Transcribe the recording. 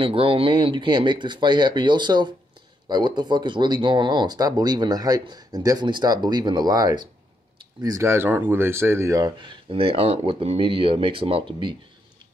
A grown man, you can't make this fight happen yourself? Like, what the fuck is really going on? Stop believing the hype and definitely stop believing the lies. These guys aren't who they say they are, and they aren't what the media makes them out to be.